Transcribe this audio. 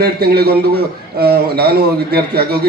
2 ತಿಂಗಳಿಗೊಂದು ನಾನು ವಿದ್ಯಾರ್ಥಿ ಆಗೋಗಿ.